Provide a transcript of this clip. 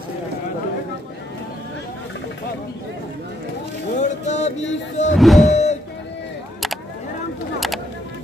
जोड़का 20।